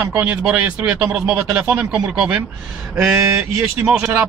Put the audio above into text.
Sam koniec, bo rejestruję tą rozmowę telefonem komórkowym. I jeśli może.